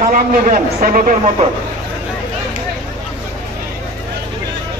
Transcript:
সালাম নেবেন স্যালুটের মতো।